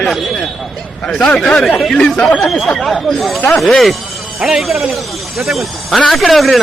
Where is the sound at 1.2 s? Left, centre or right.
Centre.